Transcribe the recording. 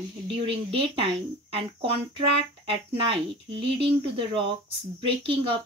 During daytime and contract at night, leading to the rocks breaking up.